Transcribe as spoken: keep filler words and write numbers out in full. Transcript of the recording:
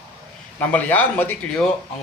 நம்மளை யார் மதிக்கலையோ அவங்க.